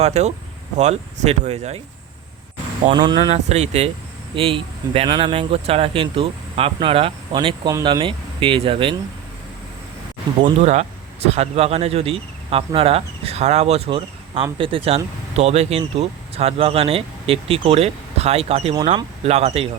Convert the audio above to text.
লাগাতেও ফল সেট হয়ে যায়। অনন্যা নার্সারিতে এই ব্যানানা ম্যাঙ্গোর চারা কিন্তু আপনারা অনেক কম দামে পেয়ে যাবেন। বন্ধুরা, ছাদ বাগানে যদি আপনারা সারা বছর আম পেতে চান, তবে কিন্তু ছাদ বাগানে একটি করে থাই কাটিমন আম লাগাতেই হবে।